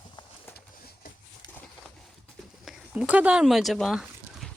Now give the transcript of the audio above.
Bu kadar mı acaba?